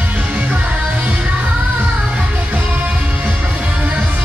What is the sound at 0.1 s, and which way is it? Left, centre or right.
Music, right.